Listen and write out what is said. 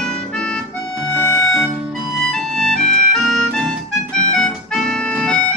(no speech)